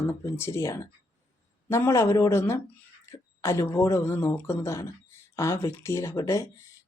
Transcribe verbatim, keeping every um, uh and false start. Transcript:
പുഞ്ചിരിയാണ്. നമ്മൾ അവരോടൊന്ന് അലിവോടെ ഒന്ന് നോക്കുന്നതാണ് ആ വ്യക്തിയിൽ അവരുടെ.